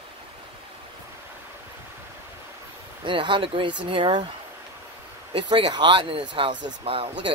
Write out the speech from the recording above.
Man, 100 degrees in here. It's freaking hot in this house this mile. Look at